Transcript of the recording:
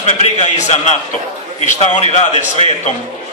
Me briga i za NATO i šta oni rade svetom.